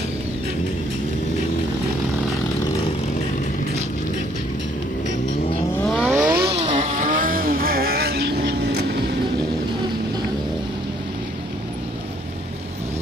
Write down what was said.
(no speech)